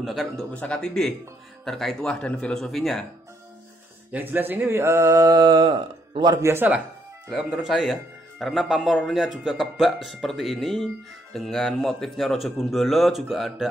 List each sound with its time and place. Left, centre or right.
0.0 s speech: centre
0.5 s speech: centre
4.1 s speech: right
6.4 s speech: right
7.2 s speech: centre